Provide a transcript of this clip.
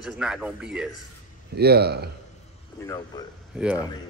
Just not gonna be as. Yeah. You know, but yeah. I mean,